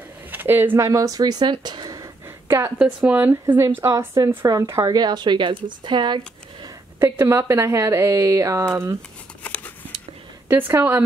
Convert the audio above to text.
Is my most recent. Got this one. His name's Austin from Target. I'll show you guys his tag. Picked him up and I had a discount on